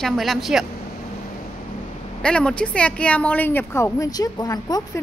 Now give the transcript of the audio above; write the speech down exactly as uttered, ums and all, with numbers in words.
Trăm mười lăm triệu. Đây là một chiếc xe Kia Morning nhập khẩu nguyên chiếc của Hàn Quốc, phiên.